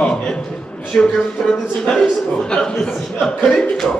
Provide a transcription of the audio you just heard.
Się okazał tradycjonalistą. Krypto.